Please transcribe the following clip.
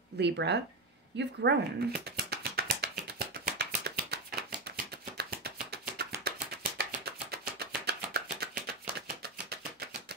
Libra. You've grown.